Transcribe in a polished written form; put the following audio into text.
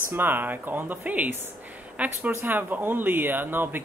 Smack on the face. Experts have only now